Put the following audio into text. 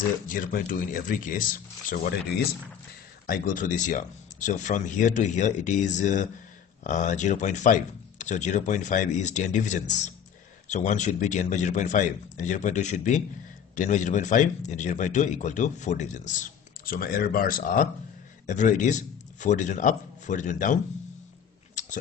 0.2 in every case. So what I do is I go through this here. So from here to here it is 0.5. So 0.5 is 10 divisions. So 1 should be 10 by 0.5 and 0.2 should be 10 by 0.5 and 0.2 equal to 4 divisions. So my error bars are everywhere it is 4 division up, 4 division down. So